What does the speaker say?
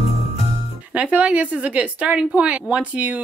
And I feel like this is a good starting point. Once you